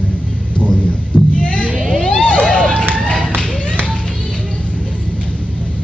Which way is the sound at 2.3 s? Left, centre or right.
Left.